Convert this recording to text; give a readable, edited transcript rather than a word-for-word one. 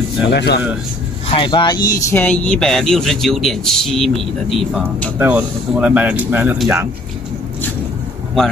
我来说，海拔1169.7米的地方。带我来买两头羊。晚。